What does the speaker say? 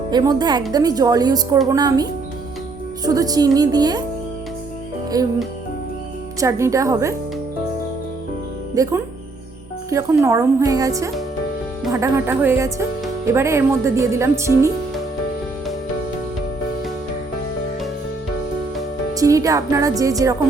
এর মধ্যে একদমই জল ইউজ করব না আমি, শুধু চিনি দিয়ে এই চাটনিটা হবে। দেখুন কীরকম নরম হয়ে গেছে, ঘাঁটা ঘাঁটা হয়ে গেছে। এবারে এর মধ্যে দিয়ে দিলাম চিনি। চিনিটা আপনারা যে যেরকম